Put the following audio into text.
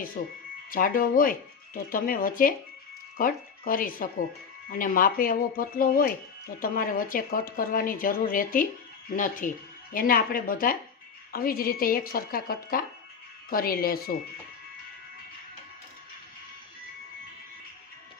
જાડો હોય તો તમે વચ્ચે કટ કરી શકો અને માપે એવો પતલો હોય તો તમારે વચ્ચે કટ કરવાની જરૂર રહેતી નથી. એને આપણે બધા આવી જ રીતે એક સરખા કટકા કરી લેશું.